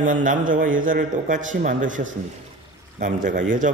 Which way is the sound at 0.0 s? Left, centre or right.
Right.